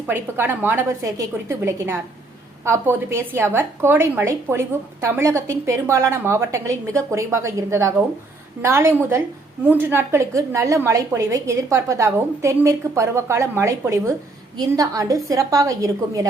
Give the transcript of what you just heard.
படிப்புக்கான மாணவர் சேர்க்கை குறித்து விளக்கினார். அப்போது பேசிய அவர், கோடை மழை பொழிவு தமிழகத்தின் பெரும்பாலான மாவட்டங்களில் மிக குறைவாக இருந்ததாகவும், நாளை முதல் 3 நாட்களுக்கு நல்ல மழைப்பொழிவை எதிர்பார்ப்பதாகவும், தென்மேற்கு பருவகால மழைப்பொழிவு இந்த ஆண்டு சிறப்பாக இருக்கும் என.